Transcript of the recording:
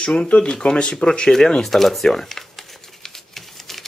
Assunto di come si procede all'installazione.